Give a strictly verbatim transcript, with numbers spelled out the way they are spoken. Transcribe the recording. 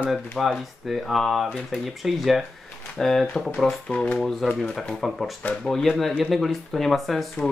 Dwa listy, a więcej nie przyjdzie, to po prostu zrobimy taką fanpocztę, bo jedne, jednego listu to nie ma sensu.